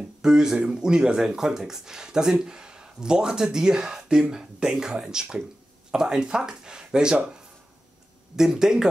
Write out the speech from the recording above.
Böse im universellen Kontext. Das sind Worte, die dem Denker entspringen. Aber ein Fakt, welcher dem Denker